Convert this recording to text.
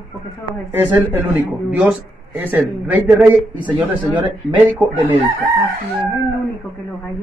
Porque solo Jesús Es el único. Dios es el Rey de Reyes y Señor de Señores, médico de médicos. Así es, el único que los ayuda.